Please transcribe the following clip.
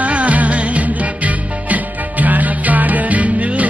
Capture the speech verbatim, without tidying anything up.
Trying to find a new.